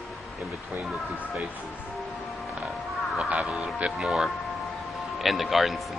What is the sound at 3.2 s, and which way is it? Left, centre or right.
Speech, centre.